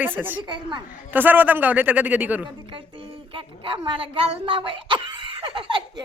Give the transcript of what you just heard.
તો સર્વોત્તમ ગાવ, નહીતર ગદી ગદી કરું. કદી કરતી કાકા મારા ગાલ ના હોય.